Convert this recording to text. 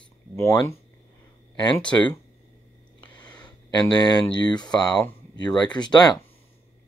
1 and 2, and then you file your rakers down.